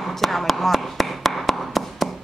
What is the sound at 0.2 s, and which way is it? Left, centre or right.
Tap, centre.